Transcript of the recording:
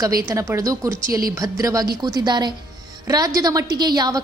ವೇತನ ಪಡೆದು ಕುರ್ಚಿಯಲ್ಲಿ ಭದ್ರವಾಗಿ ಕೂತಿದ್ದಾರೆ. ರಾಜ್ಯದ ಮಟ್ಟಿಗೆ ಯಾವ